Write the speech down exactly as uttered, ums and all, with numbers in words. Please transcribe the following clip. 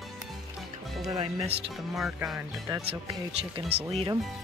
A couple that I missed the mark on, but that's okay. Chickens will eat 'em.